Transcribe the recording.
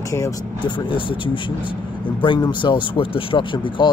Camps, different institutions, and bring themselves swift destruction because